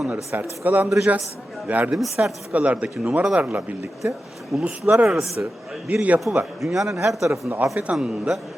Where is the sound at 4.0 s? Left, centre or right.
Centre.